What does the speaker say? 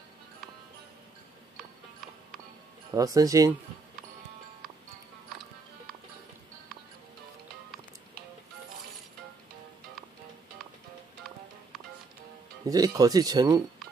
好，身心。你就一口气全。